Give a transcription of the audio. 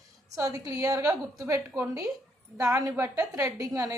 So అది క్లియర్గా గుర్తుపెట్టుకోండి, దాన్ని బట్టే థ్రెడ్డింగ్ అనేది.